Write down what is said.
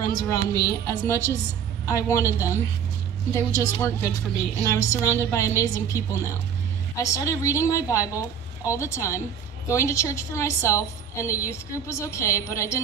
Friends around me as much as I wanted them. They just weren't good for me, and I was surrounded by amazing people now. I started reading my Bible all the time, going to church for myself, and the youth group was okay, but I didn't.